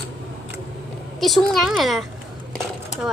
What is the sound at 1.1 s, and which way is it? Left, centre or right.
A child's voice, centre.